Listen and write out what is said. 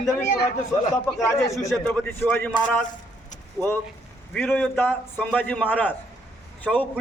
हिंदवी स्वराज्य संस्थापक राजे शिवछत्रपती शिवाजी महाराज व वीरयोद्धा संभाजी महाराज, शाहू.